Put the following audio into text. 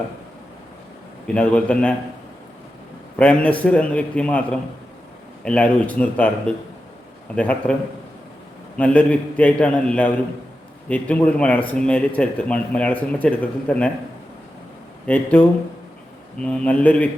പിന്നെ അതുപോലെ തന്നെ പ്രേം നസീർ എന്ന വ്യക്തി മാത്രം എല്ലാവരും ഒഴിച്ചു നിർത്താറുണ്ട്. അദ്ദേഹം അത്രയും നല്ലൊരു വ്യക്തിയായിട്ടാണ് എല്ലാവരും ഏറ്റവും കൂടുതൽ മലയാള സിനിമയിൽ മലയാള സിനിമ ചരിത്രത്തിൽ തന്നെ ഏറ്റവും നല്ലൊരു വ്യക്തി.